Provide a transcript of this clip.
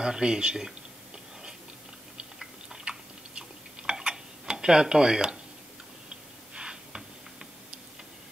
Vähän riisiä. Mikähän toi on?